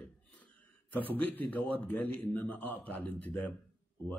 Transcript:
ففوجئت جواب جالي ان أنا اقطع الانتداب.